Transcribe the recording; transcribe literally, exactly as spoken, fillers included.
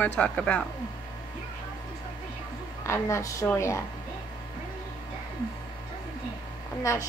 Want to talk about? I'm not sure yet. I'm not.